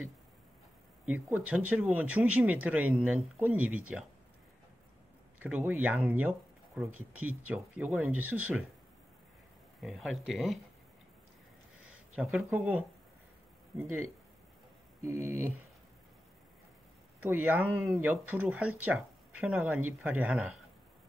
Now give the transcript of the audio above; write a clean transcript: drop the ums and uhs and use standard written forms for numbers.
이 꽃 전체를 보면 중심에 들어있는 꽃잎이죠. 그리고 양옆, 그렇게 뒤쪽, 요거는 이제 수술 할 때. 자, 그렇고 이제 또 양옆으로 활짝 펴나간 이파리 하나.